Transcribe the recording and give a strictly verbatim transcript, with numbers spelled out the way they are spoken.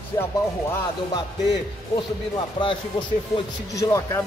Se abalroado, ou bater, ou subir numa praia, se você for se deslocar.